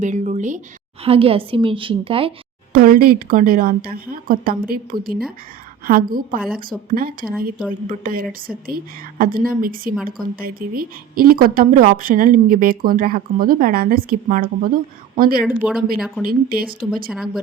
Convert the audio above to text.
ಬೆಳ್ಳುಳ್ಳಿ ಹಾಗೆ ಹಸಿಮೆಣ್ಸಿನ್ಕಾಯಿ, ತೊಳೆದು ಇಟ್ಕೊಂಡಿರೋಂತಹ ಕೊತ್ತಂಬರಿ, ಪುದೀನ ಹಾಗೂ ಪಾಲಕ್ ಸೊಪ್ಪನ್ನ ಚೆನ್ನಾಗಿ ತೊಳೆದ್ಬಿಟ್ಟು ಎರಡು ಸತಿ ಅದನ್ನು ಮಿಕ್ಸಿ ಮಾಡ್ಕೊತಾ ಇದ್ದೀವಿ. ಇಲ್ಲಿ ಕೊತ್ತಂಬರಿ ಆಪ್ಷನಲ್, ನಿಮಗೆ ಬೇಕು ಅಂದರೆ ಹಾಕೊಬೋದು, ಬೇಡ ಅಂದರೆ ಸ್ಕಿಪ್ ಮಾಡ್ಕೊಬೋದು. ಒಂದೆರಡು ಗೋಡಂಬಿನ ಹಾಕೊಂಡಿದ್ದೀನಿ, ಟೇಸ್ಟ್ ತುಂಬ ಚೆನ್ನಾಗಿ ಬರುತ್ತೆ.